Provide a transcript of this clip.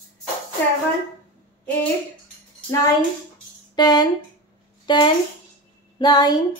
7 8 9 10 10 9।